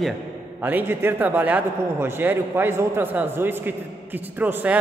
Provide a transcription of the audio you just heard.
Além de ter trabalhado com o Rogério, quais outras razões que te trouxeram?